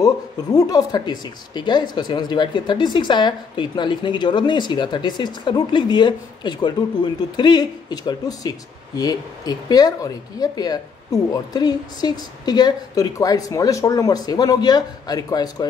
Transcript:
Root of 36, ठीक है, इसको 7 से डिवाइड किया 36 आया, तो इतना लिखने की जरूरत नहीं है, सीधा 36 का रूट लिख दिए, equal to 2 into 3 equal to 6। ये एक पेयर और एक ये पेयर, 2 और 3 6, ठीक है। तो required smallest whole number 7 हो गया और रिक्वायर्ड।